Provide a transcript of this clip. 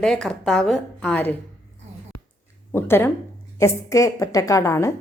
കർത്താവ് ആര്? ഉത്തരം SK പൊറ്റക്കാടാണ്.